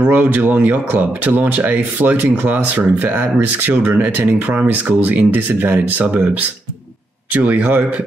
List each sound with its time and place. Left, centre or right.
0.0 s speech: right
7.3 s speech: right